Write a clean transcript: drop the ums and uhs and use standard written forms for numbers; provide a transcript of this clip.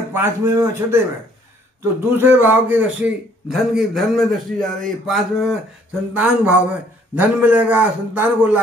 पांचवें में और छठे में, तो दूसरे भाव की दृष्टि धन में दृष्टि जा रही है। पांचवें में संतान भाव में धन मिलेगा, संतान को।